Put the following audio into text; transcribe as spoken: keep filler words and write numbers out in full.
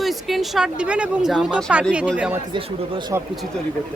Screenshot দিবেন এবং দ্রুত জামা, শাড়ি, গোল পাঠিয়ে দিবেন। জামা থেকে শুরু করে সবকিছু তৈরি করতে।